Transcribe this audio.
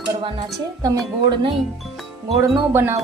કરવાના છે. તમે ગોળ નહીં, ગોળ ન બનાવો.